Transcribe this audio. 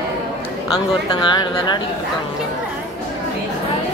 அங்கே ஒருத்தங்க விளையாடிக்கிட்டு இருக்காங்க.